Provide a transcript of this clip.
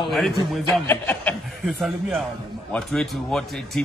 Maiti mwenzangu. Salimia hawa jamaa. Watu wetu wote.